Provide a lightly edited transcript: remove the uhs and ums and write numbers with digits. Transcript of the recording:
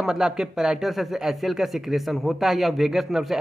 मतलब आपके parietal cell से HCl का सिक्रेशन होता है या वेगस नर्व से।